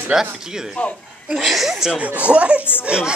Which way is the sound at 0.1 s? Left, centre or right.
Centre.